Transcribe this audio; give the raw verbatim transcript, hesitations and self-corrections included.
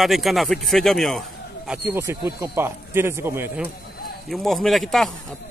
Em Canafístula de Frei Damião. Aqui você curte, compartilha e comenta, viu? E o movimento aqui tá.